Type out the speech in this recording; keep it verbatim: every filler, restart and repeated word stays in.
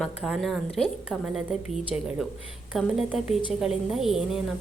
ಮಖಾನ ಅಂದರೆ ಕಮಲದ ಬೀಜಗಳು. ಕಮಲದ ಬೀಜಗಳಿಂದ ಏನೇನಪ್ಪ.